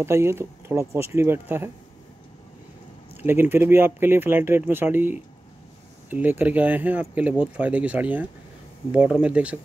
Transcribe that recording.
पता ही है, तो थोड़ा कॉस्टली बैठता है, लेकिन फिर भी आपके लिए फ्लैट रेट में साड़ी लेकर के आए हैं। आपके लिए बहुत फ़ायदे की साड़ियाँ हैं। बॉर्डर में देख सकते।